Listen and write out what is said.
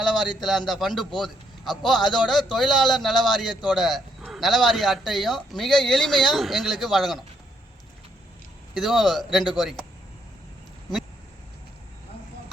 நலவாரியத்தில் அந்த ஃபண்டு போகுது. அப்போது அதோட தொழிலாளர் நலவாரியத்தோட நலவாரிய அட்டையும் மிக எளிமையாக எங்களுக்கு வழங்கணும். இதுவும் ரெண்டு கோரிக்கை.